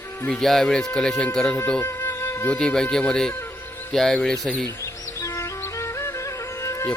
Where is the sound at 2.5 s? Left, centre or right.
Centre.